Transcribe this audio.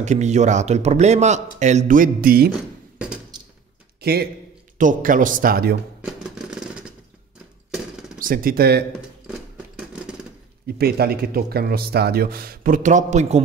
Anche migliorato. Il problema è il 2D che tocca lo stadio. Sentite i petali che toccano lo stadio. Purtroppo in